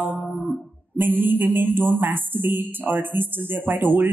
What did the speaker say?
Many women don't masturbate, or at least till they're quite old.